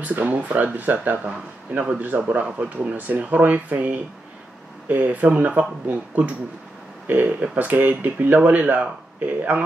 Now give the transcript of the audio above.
Bɛ se ka mun fara Dirisa ta kan? I n'a fɔ Dirisa bɔra k'a fɔ cogo min na, sɛnɛ hɔrɔn ye fɛn ye, fɛn min nafa ka bon kojugu, parce que depuis lawale la an ka.